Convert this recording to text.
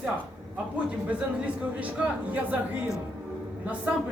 А потім без англійського грішка я загину. Насамперед.